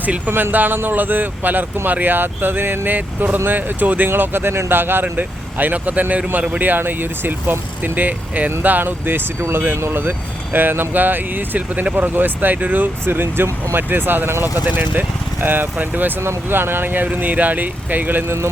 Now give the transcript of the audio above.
ശില്പം എന്താണെന്നുള്ളത് പലർക്കും അറിയാത്തതിനെ തുടർന്ന് ചോദ്യങ്ങളൊക്കെ തന്നെ ഉണ്ടാകാറുണ്ട്. അതിനൊക്കെ തന്നെ ഒരു മറുപടിയാണ് ഈ ഒരു ശില്പത്തിൻ്റെ എന്താണ് ഉദ്ദേശിച്ചിട്ടുള്ളത് എന്നുള്ളത്. നമുക്ക് ഈ ശില്പത്തിൻ്റെ പുറകുവശത്തായിട്ടൊരു സിറിഞ്ചും മറ്റ് സാധനങ്ങളൊക്കെ തന്നെ ഉണ്ട്. ഫ്രണ്ട് വശം നമുക്ക് കാണുകയാണെങ്കിൽ ഒരു നീരാളി കൈകളിൽ നിന്നും.